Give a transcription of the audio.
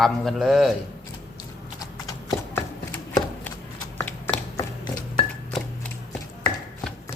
ำกันเลย